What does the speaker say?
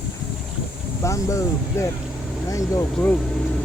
Bamboo Flip Mango Grove.